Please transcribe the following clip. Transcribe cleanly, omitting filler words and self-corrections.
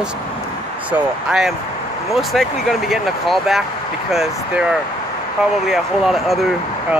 So I am most likely going to be getting a call back because there are probably a whole lot of other